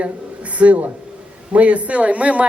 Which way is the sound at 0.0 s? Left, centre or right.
Right.